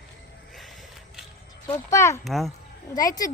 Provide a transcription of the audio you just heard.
पप्पा. हा. जायचं.